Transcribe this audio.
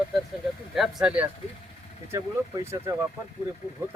मतदारसंघातून लॅप झाले असतील. त्याच्यामुळं पैशाचा वापर पुरेपूर होत.